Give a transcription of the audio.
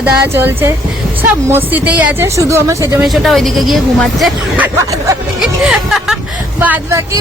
দাওয়া চলছে, সব মস্তিতেই আছে, শুধু আমার সেজো মেশোটা ওইদিকে গিয়ে ঘুমাচ্ছে, বাদ বাকি।